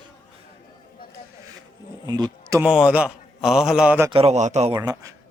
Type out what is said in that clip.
ಒಂದು ಉತ್ತಮವಾದ ಆಹ್ಲಾದಕರ ವಾತಾವರಣ.